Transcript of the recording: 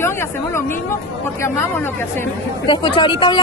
Y hacemos lo mismo porque amamos lo que hacemos. Te escucho ahorita hablar.